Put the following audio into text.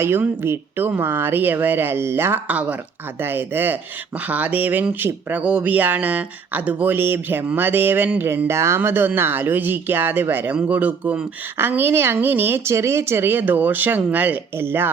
വിട്ടുമാറിയവരല്ല അവർ. അതായത് മഹാദേവൻ ക്ഷിപ്രകോപിയാണ്. അതുപോലെ ബ്രഹ്മദേവൻ രണ്ടാമതൊന്ന് ആലോചിക്കാതെ വരം കൊടുക്കും. അങ്ങനെ അങ്ങനെ ചെറിയ ചെറിയ ദോഷങ്ങൾ.